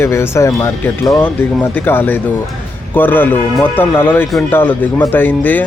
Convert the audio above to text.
వ్యవసాయ మార్కెట్లో దిగుమతి కాలేదు. కొర్రలు మొత్తం 40 క్వింటాలు దిగుమతి అయింది.